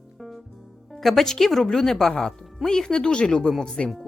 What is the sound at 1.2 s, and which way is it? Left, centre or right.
Speech, centre.